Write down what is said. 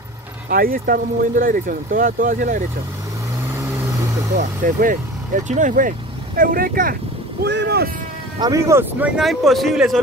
Ahí estamos moviendo la dirección, toda, toda hacia la derecha. Listo, toda. Se fue. El chino se fue. ¡Eureka! ¡Pudimos! Amigos, no hay nada imposible, solo